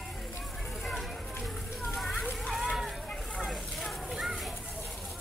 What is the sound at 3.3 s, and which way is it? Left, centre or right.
Vehicle, centre.